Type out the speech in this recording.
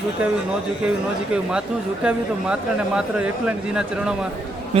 ઝુકાવ્યું, ન ઝુકાવ્યું, ન ઝુકાવ્યું, માથું ઝુકાવ્યું તો માત્ર ને માત્ર એકલિંગજીના ચરણોમાં.